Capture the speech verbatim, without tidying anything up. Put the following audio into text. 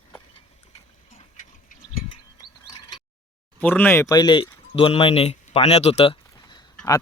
पूर्ण हे पहिले दोन महिने पाण्यात होतं.